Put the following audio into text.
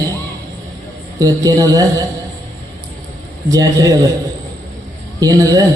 ಇವತ್ತೇನದ? ಜಾತ್ರೆ ಅದ. ಏನದ?